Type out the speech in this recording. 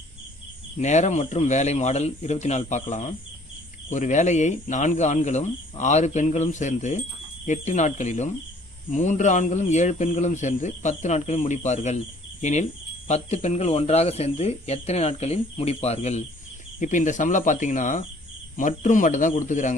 நேரம் மற்றும் வேலை மாடல் 24 பார்க்கலாம். ஒரு வேலையை 4 ஆண்களும் 6 பெண்களும் சேர்ந்து 8 நாட்களிலும், 3 ஆண்களும் 7 பெண்களும் சேர்ந்து 10 நாட்களில் முடிப்பார்கள் எனில் 10 பெண்கள் ஒன்றாக சேர்ந்து எத்தனை நாட்களில் முடிப்பார்கள்? இப்போ இந்த சம்ல பார்த்தீங்கன்னா மற்றும் மட்டும் தான் கொடுத்துக்கிறாங்க.